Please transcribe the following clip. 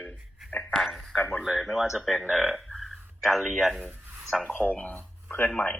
แตกต่างกันหมดเลย ไม่ว่าจะเป็น การเรียนสังคมเพื่อนใหม่